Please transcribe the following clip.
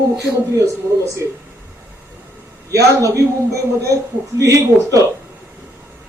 मुख्यमंत्री म्हणून असेल, या नवी मुंबईमध्ये कुठलीही गोष्ट.